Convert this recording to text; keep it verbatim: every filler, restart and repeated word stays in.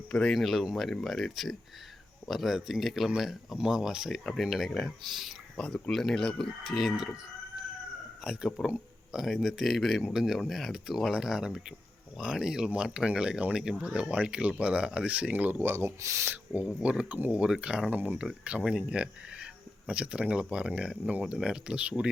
பிறை நிலவு மாதிரி மாறிடுச்சு. வர்ற திங்கக்கிழமை அமாவாசை அப்படின்னு நினைக்கிறேன். அப்போ அதுக்குள்ளே நிலவு தேய்ந்துடும். அதுக்கப்புறம் இந்த தேய்பிறை முடிஞ்ச உடனே அடுத்து வளர ஆரம்பிக்கும். வானியல் மாற்றங்களை கவனிக்கும் போது வாழ்க்கையில் பல அதிசயங்கள் உருவாகும். ஒவ்வொருக்கும் ஒவ்வொரு காரணம் ஒன்று. கவனிங்க, நட்சத்திரங்களை பாருங்கள். இன்னும் கொஞ்சம் நேரத்தில் சூரியன்.